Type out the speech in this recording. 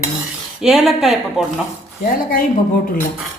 ஏலக்காய் எப்போ போடணும்? ஏலக்காயும் இப்போ போட்டுடலாம்.